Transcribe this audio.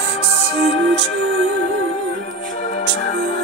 心中。